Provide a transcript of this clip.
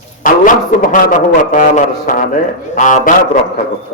আল্লাহ সুবহানাহু ওয়া তাআলার শানে আদাব রক্ষা করতে।